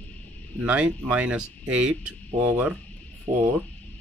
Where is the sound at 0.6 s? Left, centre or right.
Right.